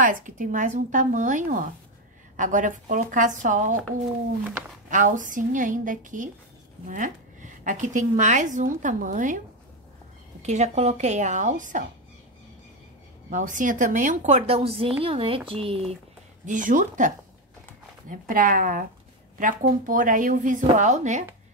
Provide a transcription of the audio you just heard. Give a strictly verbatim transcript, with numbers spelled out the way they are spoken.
Aqui tem mais um tamanho, ó. Agora eu vou colocar só o, a alcinha ainda aqui, né? Aqui tem mais um tamanho. Aqui já coloquei a alça, ó. Uma alcinha também, um cordãozinho, né, de, de juta, né, pra, pra compor aí o visual, né?